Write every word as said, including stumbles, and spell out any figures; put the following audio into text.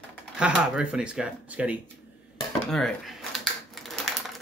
Haha, very funny, Scott. Scotty. All right.